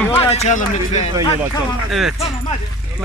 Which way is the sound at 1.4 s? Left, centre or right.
Centre.